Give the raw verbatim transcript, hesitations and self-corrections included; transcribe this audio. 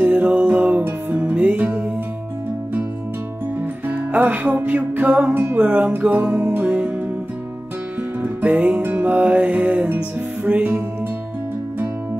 It all over me. I hope you come where I'm going, and babe, my hands are free.